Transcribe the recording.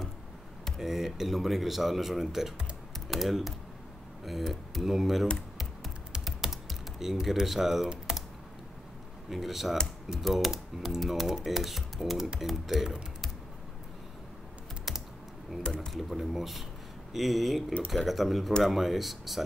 El número ingresado no es un entero. El número ingresado no es un entero. Bueno, aquí le ponemos, y lo que haga también el programa es salir.